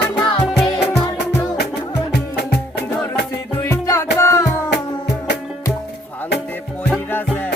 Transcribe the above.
ধরছি 2 টাকা ফান্দে পইরা।